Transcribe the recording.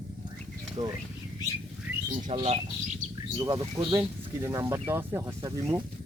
তো ইনশাল্লাহ যোগাযোগ করবেন, স্ক্রিনে নাম্বার দেওয়া আছে, হোয়াটসঅ্যাপ, ইমো।